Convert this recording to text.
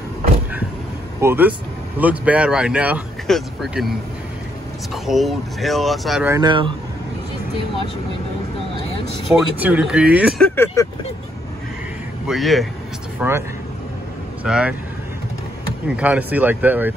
Well, this looks bad right now because freaking it's cold as hell outside right now. You just didn't wash your windows, don't lie. I'm just 42 degrees. But yeah, it's the front side. You can kind of see like that right